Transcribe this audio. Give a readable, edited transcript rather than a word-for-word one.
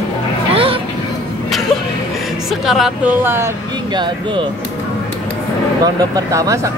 Sekaratu lagi nggak tuh? Ronde pertama.